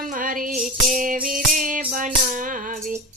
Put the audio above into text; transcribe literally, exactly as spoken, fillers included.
મારી કેવી રે બનાવી.